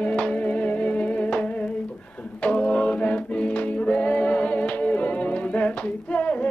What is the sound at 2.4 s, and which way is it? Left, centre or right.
Singing, left.